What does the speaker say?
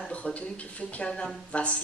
به خاطر اینکه فکر کردم.